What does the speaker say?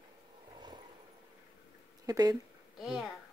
Hey, babe. Yeah.